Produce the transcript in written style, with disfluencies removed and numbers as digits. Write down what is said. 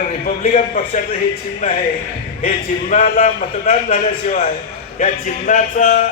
Republican पक्षाचं हे चिन्ह आहे. हे चिन्हाला मतदान झाल्याशिवाय या चिन्हाचा.